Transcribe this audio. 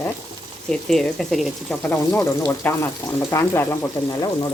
சேர்த்து பெசரி வச்சுட்டோம். அப்போ தான் ஒன்றோட ஒன்று ஒட்டாமல் இருக்கும். நம்ம கார்ன்ஃப்ளவர்லாம் போட்டதுனால ஒன்றோட.